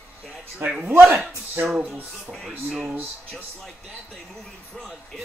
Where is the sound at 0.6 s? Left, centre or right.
Right.